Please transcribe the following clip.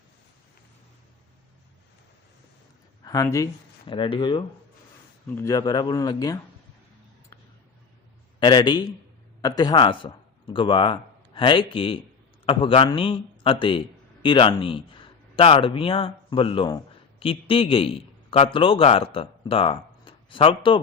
ہاں جی، ریڈی ہو جاؤ، دوجا پیرا بولن لگے ہاں۔ ریڈی۔ اتہاس گواہ ہے کہ افغانی اتے ایرانی دھاڑویاں ولوں کیتی گئی قتل و غارت دا سب توں۔